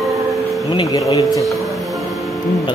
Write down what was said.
Muna gear oil, sir.